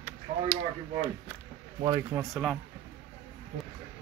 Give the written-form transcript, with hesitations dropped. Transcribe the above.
আসসালামু আলাইকুম আকিব ভাই। ওয়ালাইকুম আসসালাম।